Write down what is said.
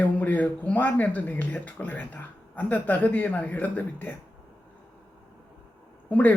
உம்முடைய குமாரன் என்று நீங்கள் ஏற்றுக்கொள்ள வேண்டாம். அந்த தகுதியை நான் இழந்து விட்டேன். உம்முடைய